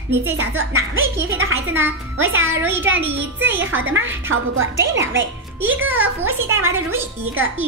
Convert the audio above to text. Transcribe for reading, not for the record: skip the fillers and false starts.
你最想做哪位嫔妃的孩子呢？我想《如懿传》里最好的妈逃不过这两位，一个佛系带娃的如懿，一个。